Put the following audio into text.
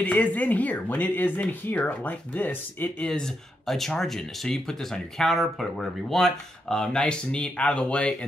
It is in here. When it is in here like this, it is a charging. So you put this on your counter, put it wherever you want, nice and neat, out of the way. And